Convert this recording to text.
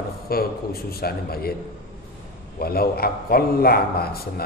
Kekhususane mayit. Walau aqalla ma.